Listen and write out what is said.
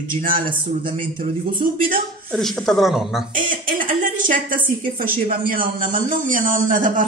Originale, assolutamente, lo dico subito. È ricetta della nonna. E la ricetta sì che faceva mia nonna, ma non mia nonna da parte.